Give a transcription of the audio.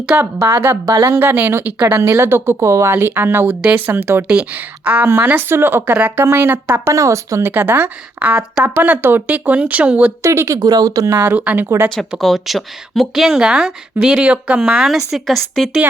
ఇంకా బాగా బలంగా నేను ఇక్కడ నిలదొక్కుకోవాలి అన్న ఉద్దేశంతో ఆ మనస్సులో ఒక రకమైన తపన వస్తుంది కదా, ఆ తపనతోటి కొంచెం ఒత్తిడికి గురవుతున్నారు అని కూడా చెప్పుకోవచ్చు. ముఖ్యంగా వీరి యొక్క మానసిక స్థితి.